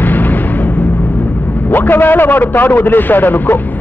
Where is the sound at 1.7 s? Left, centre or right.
Left.